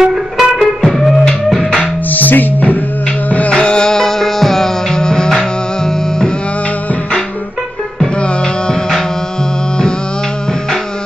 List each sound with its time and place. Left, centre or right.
0.0 s music: centre
0.6 s music: centre
1.5 s music: centre
2.0 s music: left
3.3 s music: left; by 6.3 s centre